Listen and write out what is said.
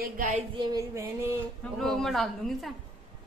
Guys ये मेरी बहन है। मैं ब्लॉग में डाल दूंगी इसे।